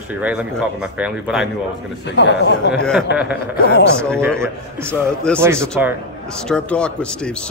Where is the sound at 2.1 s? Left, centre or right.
Left.